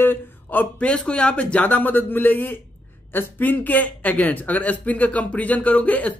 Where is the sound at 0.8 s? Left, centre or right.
Centre.